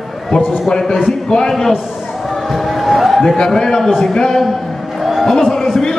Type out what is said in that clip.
Por sus 45 años de carrera musical. Vamos a recibir.